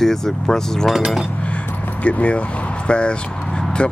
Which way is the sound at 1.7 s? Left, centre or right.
Left.